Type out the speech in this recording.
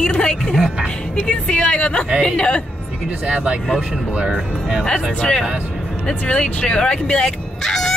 Like, you can see like on the windows. You can just add like motion blur and it looks like faster. That's really true. Or I can be like, ah!